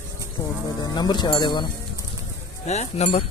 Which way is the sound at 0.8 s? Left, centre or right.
Centre.